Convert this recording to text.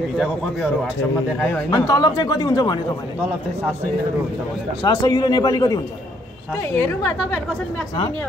भिजाको कपीहरू व्हाट्सएपमा देखायो होइन। अनि तलब चाहिँ कति हुन्छ भन्यो तपाईँले? तलब चाहिँ 700 युरो हुन्छ भनेर। 700 युरो नेपाली कति हुन्छ? त्यो हेरौँ तपाईँहरू कसरी म्याक्स।